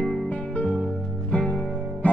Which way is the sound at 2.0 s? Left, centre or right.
Left.